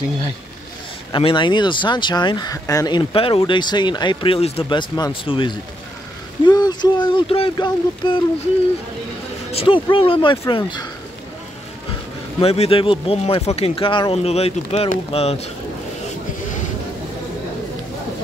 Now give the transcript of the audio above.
I mean, I need a sunshine, and in Peru they say in April is the best month to visit. Yeah, so I will drive down to Peru. It's no problem, my friend. Maybe they will bomb my fucking car on the way to Peru, but...